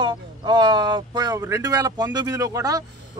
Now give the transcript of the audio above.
2019లో కూడా